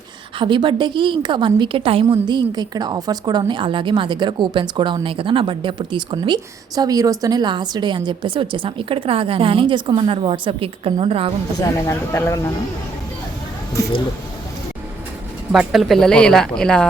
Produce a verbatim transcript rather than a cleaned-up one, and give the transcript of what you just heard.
హవి బర్త్డేకి ఇంకా వన్ వీకే టైం ఉంది. ఇంకా ఇక్కడ ఆఫర్స్ కూడా ఉన్నాయి. అలాగే మా దగ్గర కూపెన్స్ కూడా ఉన్నాయి కదా నా బర్త్డే అప్పుడు తీసుకున్నవి. సో అవి ఈ రోజుతోనే లాస్ట్ డే అని చెప్పేసి వచ్చేసాం. ఇక్కడికి రాగానే ప్లానింగ్ చేసుకోమన్నారు వాట్సాప్కి. ఇక్కడ నుండి రాగుంటుంది. నేను అంత తెల్లగా ఉన్నాను. బట్టలు పిల్లలే ఇలా ఇలా.